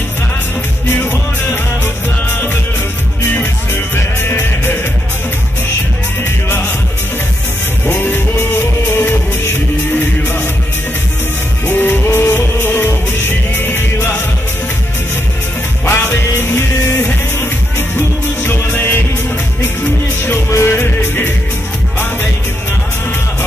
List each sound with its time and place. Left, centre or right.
0.9 s music: left
3.9 s music: left
6.2 s music: left
7.8 s music: left
11.6 s music: left
12.1 s music: left
15.8 s music: left
20.4 s music: left
20.7 s music: left